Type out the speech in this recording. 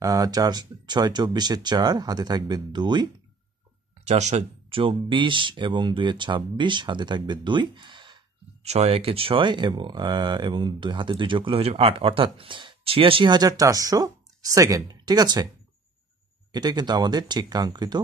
4 6 24-এ 4, হাতে থাকবে 2, 4 6 24 এবং 2 26, হাতে থাকবে 2, 6 1 6 এবং 2 হাতে 2 যোগ করলে হয়ে যাবে 8, অর্থাৎ 86,400 সেকেন্ড। ঠিক আছে, এটা কিন্তু আমাদের ঠিক কাঙ্ক্ষিত।